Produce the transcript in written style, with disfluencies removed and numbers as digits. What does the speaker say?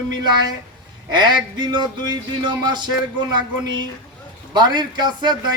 মিলায় একদিনও দুই দিনও মাসের গোনাগুনি বাড়ির কাছে।